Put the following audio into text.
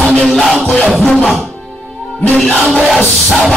Milango ya vyuma, milango ya shaba.